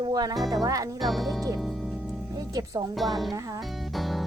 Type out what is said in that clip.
ตัวนะคะ แต่ว่าอันนี้เราไม่ได้เก็บ 2 วันนะคะ